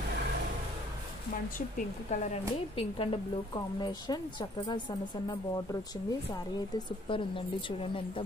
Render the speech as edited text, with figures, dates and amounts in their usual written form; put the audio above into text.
మంచి pink colour అండి, pink and blue combination. చక్కగా సన్న సన్న బార్డర్ వచ్చింది. శారీ అయితే సూపర్ ఉందండి. చూడండి ఎంత.